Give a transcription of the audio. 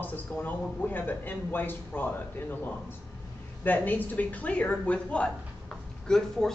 Going on. We have an end waste product in the lungs that needs to be cleared with what? Good force.